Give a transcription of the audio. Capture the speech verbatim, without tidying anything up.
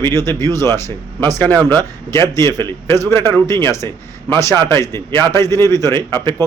ভিডিওতে ভিউজও আসে। মাঝখানে আমরা গ্যাপ দিয়ে ফেলি। ফেসবুকের একটা রুটিন আছে, মাসে আঠাইশ দিন। এই আঠাইশ দিনের ভিতরে আপনি।